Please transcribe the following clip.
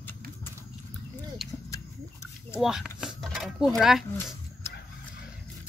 Wah, buh rồi.